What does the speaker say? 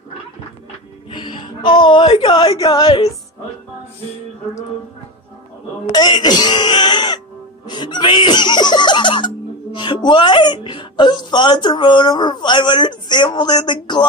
Oh my god, guys. What? A sponsor vote over 500 sampled in the club.